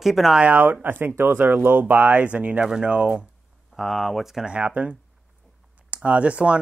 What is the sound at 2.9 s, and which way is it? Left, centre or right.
Speech, right.